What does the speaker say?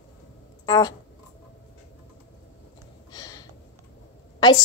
I